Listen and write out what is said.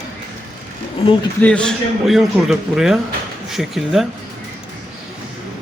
Multiplayer oyun kurduk buraya. Bu şekilde.